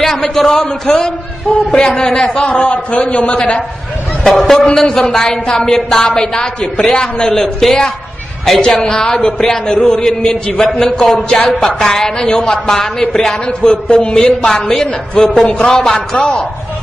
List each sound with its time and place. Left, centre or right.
0.3 s a man's voice: centre
4.2 s a man's voice: centre
11.2 s a man's voice: centre
11.6 s a man's voice: centre
15.1 s a man's voice: centre